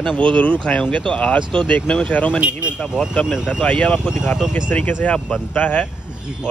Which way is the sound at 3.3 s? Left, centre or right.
Centre.